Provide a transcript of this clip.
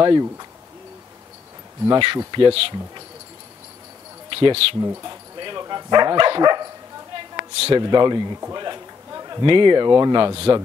Znaju našu pjesmu, pjesmu našu sevdalinku. Nije ona za